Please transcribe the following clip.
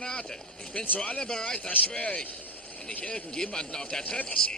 Granate. Ich bin zu allem bereit, das schwöre ich. Wenn ich irgendjemanden auf der Treppe sehe.